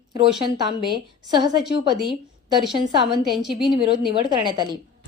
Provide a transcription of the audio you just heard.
रोशन तांबे, सहसचिवपदी दर्शन सावंत यांची बिनविरोध निवड करण्यात आली.